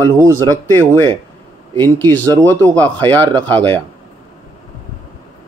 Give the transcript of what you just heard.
मलहूज़ रखते हुए इनकी ज़रूरतों का ख़याल रखा गया।